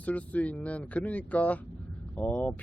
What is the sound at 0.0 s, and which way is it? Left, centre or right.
Speech, left.